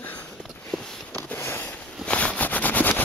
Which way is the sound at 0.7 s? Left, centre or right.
Centre.